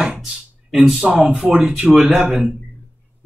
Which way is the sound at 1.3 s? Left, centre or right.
Right.